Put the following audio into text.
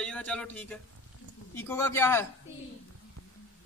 था, चलो ठीक है। इको का क्या है?